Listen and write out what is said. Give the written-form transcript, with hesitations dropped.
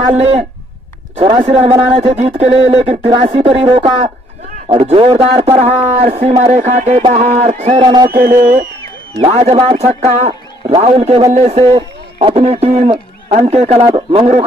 ने 84 रन बनाने थे जीत के लिए, लेकिन 83 पर ही रोका और जोरदार प्रहार सीमा रेखा के बाहर 6 रनों के लिए लाजवाब छक्का राहुल के बल्ले से अपनी टीम अंके क्लब मंगरू।